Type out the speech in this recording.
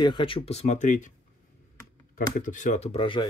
Я хочу посмотреть, как это все отображается.